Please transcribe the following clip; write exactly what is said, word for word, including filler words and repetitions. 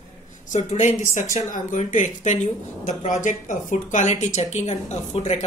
So today in this section I am going to explain you the project of food quality checking and uh, food recovery.